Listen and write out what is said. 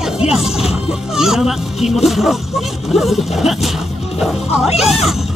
いや、油断は禁物だぞ。おりゃ。